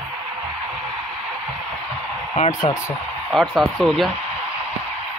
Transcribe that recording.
8,700। 8,700 हो गया।